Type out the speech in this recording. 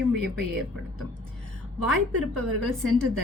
வியப்பை ஏற்படுத்தும். வாய்ப்பிருப்பவர்கள் சென்று.